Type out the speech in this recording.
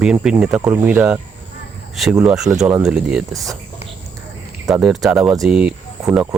বিএনপির নেতাকর্মীরা সেগুলো আসলে জলাঞ্জলি দিয়ে দিচ্ছে। তাদের চাঁদাবাজি, খুনাখুনি।